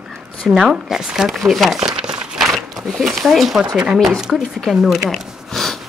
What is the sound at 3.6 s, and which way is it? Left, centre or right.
Speech, centre.